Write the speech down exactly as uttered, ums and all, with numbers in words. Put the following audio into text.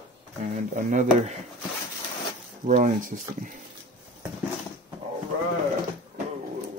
And another railing system. Alright.